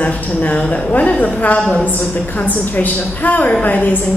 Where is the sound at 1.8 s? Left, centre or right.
Left.